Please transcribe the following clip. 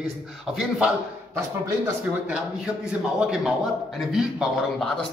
Auf jeden Fall, das Problem, das wir heute haben, ich habe diese Mauer gemauert, eine Wildmauerung war das.